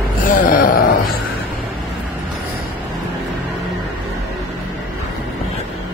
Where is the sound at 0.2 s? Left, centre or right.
Left.